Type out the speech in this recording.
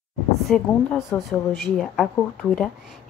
Segundo a sociologia, a cultura